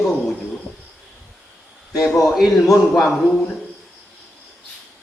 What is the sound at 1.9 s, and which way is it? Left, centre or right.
Speech, left.